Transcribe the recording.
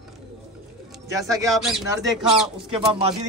जैसा कि आपने नर देखा, उसके बाद मादी।